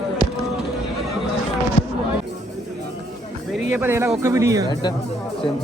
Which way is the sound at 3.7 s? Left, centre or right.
Centre.